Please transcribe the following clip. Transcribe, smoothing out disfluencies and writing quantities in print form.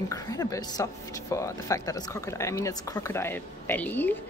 Incredibly soft for the fact that it's crocodile. I mean, it's crocodile belly.